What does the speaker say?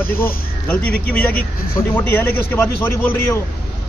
को गलती विक्की भैया की छोटी मोटी है, लेकिन उसके बाद भी सॉरी बोल रही है वो।